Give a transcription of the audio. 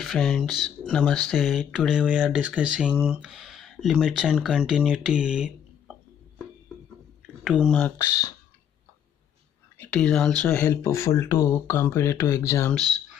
Friends, Namaste. Today we are discussing limits and continuity, 2 marks. It is also helpful to competitive exams.